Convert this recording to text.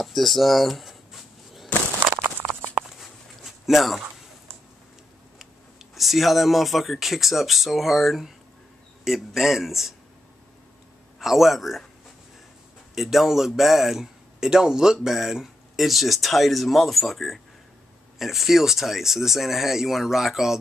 Pop this on. Now, see how that motherfucker kicks up so hard? It bends. However, it don't look bad. It don't look bad. It's just tight as a motherfucker. And it feels tight. So this ain't a hat you want to rock all